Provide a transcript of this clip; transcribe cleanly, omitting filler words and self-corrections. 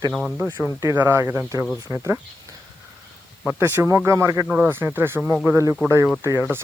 ಇವತ್ತಿನ ಒಂದು ಶುಂಠಿ ದರ ಆಗಿದೆ ಅಂತ ಹೇಳ್ಬೋದು ಸ್ನೇಹಿತರೆ. ಮತ್ತು ಶಿವಮೊಗ್ಗ ಮಾರ್ಕೆಟ್ ನೋಡೋದ ಸ್ನೇಹಿತರೆ, ಶಿವಮೊಗ್ಗದಲ್ಲಿ ಕೂಡ ಇವತ್ತು ಎರಡು.